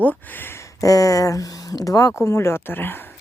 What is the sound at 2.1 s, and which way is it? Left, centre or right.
Speech, left.